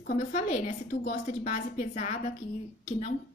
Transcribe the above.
Como eu falei, né? Se tu gosta de base pesada, que não